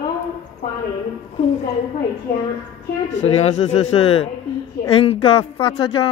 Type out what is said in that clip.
花莲区间快车， 40244是英格发车。